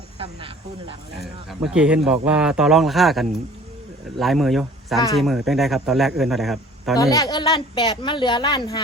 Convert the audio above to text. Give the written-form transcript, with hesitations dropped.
คำหนาพูนหลังแล้วเนาะ เมื่อกี้เห็นบอกว่าต่อรองราคากันหลายมืออยู่3-4มือเป็นไงครับ ตอนแรกเอินเท่าไหร่ครับ ตอนนี้ ตอนแรกเออ1.8 ล้านมาเหลือ1.5 ล้าน